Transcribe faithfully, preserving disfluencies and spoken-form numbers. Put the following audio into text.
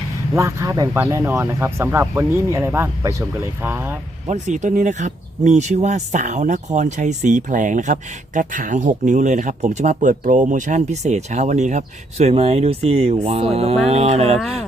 ราคาแบ่งปันแน่นอนนะครับสำหรับวันนี้มีอะไรบ้างไปชมกันเลยครับบอนสีต้นนี้นะครับมีชื่อว่าสาวนครชัยศรีแผลงนะครับกระถาง หก นิ้วเลยนะครับ ผมจะมาเปิดโปรโมชั่นพิเศษเช้าวันนี้ครับ สวยไหมดูสิว้าว สวยมากๆเลย นะครับ ค่ะ